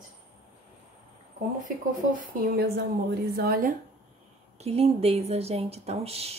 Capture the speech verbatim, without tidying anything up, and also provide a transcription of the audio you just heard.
Como ficou fofinho, meus amores, olha. Que lindeza, gente. Tá um